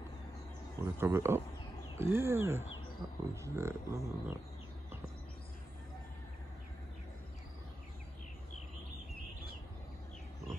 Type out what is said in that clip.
Wanna come in? Oh, yeah. That was it. Look at that.